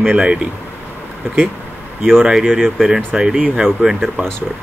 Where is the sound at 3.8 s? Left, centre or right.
Centre.